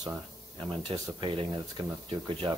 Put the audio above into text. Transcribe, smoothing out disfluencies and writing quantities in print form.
So I'm anticipating that it's going to do a good job.